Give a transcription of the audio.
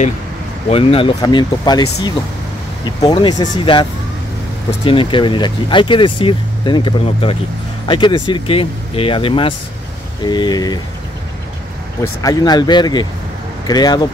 O en un alojamiento parecido, y por necesidad pues tienen que venir aquí. Hay que decir, tienen que pernoctar aquí. Hay que decir que además pues hay un albergue creado.